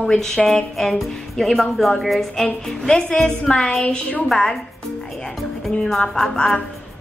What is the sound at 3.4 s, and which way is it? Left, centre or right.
Speech, centre.